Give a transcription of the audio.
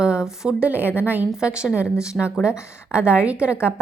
ஃபுட்டில் எதனா இன்ஃபெக்ஷன் இருந்துச்சுன்னா கூட அதை அழிக்கிற.